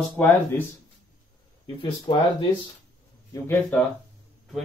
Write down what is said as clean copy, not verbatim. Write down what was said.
Square this. If you square this, you get